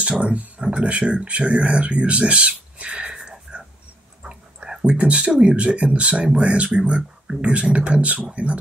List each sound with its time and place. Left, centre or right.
0.2 s speech: right
3.1 s a sound: centre
5.2 s speech: right